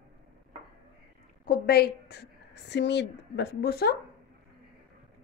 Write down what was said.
كوباية سميد بسبوسة.